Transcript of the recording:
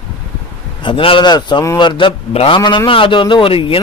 அதனாலதான் சம்வர்த பிராமணன்னா அது வந்து ஒரு